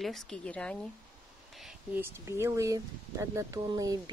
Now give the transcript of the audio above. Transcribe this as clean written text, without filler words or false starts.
Королевские герани. Есть белые однотонные,